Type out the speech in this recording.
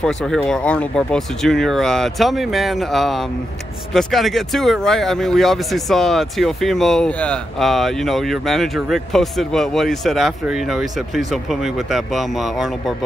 Course, we're here with Arnold Barboza Jr. Tell me, man, let's kind of get to it, right? I mean, we obviously saw Teofimo. Yeah. You know, your manager, Rick, posted what he said after. You know, he said, please don't put me with that bum, Arnold Barboza.